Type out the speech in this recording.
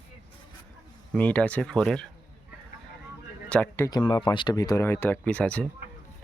Meet আছে ফোরের, 4টে কিংবা 5টে ভিতরে হয়তো এক পিস আছে।